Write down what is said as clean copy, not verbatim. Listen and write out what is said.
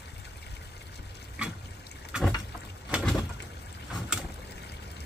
(no speech)